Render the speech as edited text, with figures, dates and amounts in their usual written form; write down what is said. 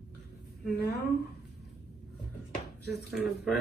Now, I'm just gonna brush.